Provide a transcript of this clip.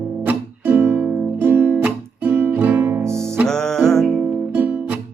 Sen.